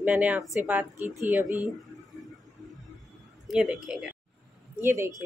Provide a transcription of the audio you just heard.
मैंने आपसे बात की थी अभी। ये देखेगा, ये देखिए।